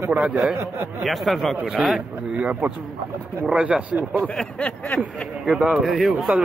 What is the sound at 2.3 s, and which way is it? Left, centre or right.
Speech, right.